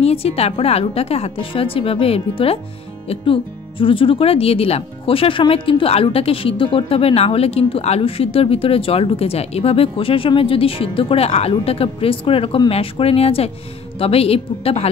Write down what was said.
নিয়েছি। তারপরে আলুটাকে হাতের সাহায্যে এভাবে এর ভিতরে একটু ঝুরু ঝুরু করে দিয়ে দিলাম। খোসা সমেত কিন্তু আলুটাকে সিদ্ধ করতে হবে, না হলে কিন্তু আলু সিদ্ধর ভিতরে জল ঢুকে যায়। এভাবে খোসা সমেত যদি সিদ্ধ করে আলুটাকে প্রেস করে এরকম ম্যাশ করে নেওয়া যায়, তবেই এই পুরটা ভালো।